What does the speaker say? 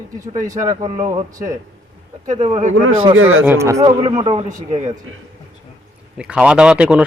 কিছুটা ইশারা করলেও হচ্ছে, খেতে বসে খেতে ওগুলো শিখে বসো। গেছে মনে হয়। ওগুলো মোটামুটি শিখে গেছে। খাওয়া দাওয়াতে কোনো